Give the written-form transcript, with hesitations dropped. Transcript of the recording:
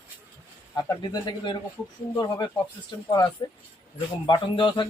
হাতার ডিজাইনটা কিন্তু এরকম খুব সুন্দরভাবে কপ সিস্টেম করা আছে, এরকম বাটন দেওয়া থাকবে।